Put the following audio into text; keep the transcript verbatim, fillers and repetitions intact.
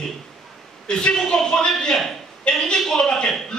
Et si vous comprenez bien, elingi koloba ke.